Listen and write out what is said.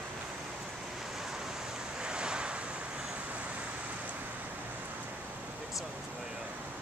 Nick's on his way up.